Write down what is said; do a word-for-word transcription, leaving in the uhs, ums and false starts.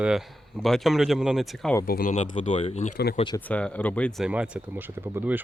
Багатьом людям воно не цікаво, бо воно над водою, і ніхто не хоче це робити, займатися, тому що ти побудуєш.